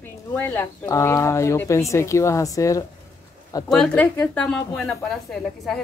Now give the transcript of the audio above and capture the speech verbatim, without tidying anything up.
Piñuelas, pero ah, yo pensé que ibas a hacer atol. ¿Cuál crees que está más buena para hacerla? Quizás.